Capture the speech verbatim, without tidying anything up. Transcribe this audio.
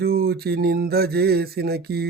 జూచి నింద చేసిన.